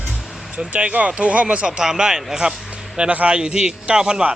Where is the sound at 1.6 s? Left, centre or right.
Centre.